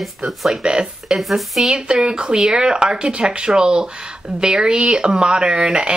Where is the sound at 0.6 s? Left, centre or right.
Right.